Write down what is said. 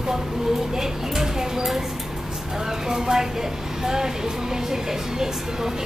Informed me that you haven't provided her the information that she needs to complete.